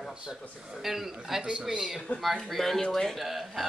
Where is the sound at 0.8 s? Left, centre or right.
Centre.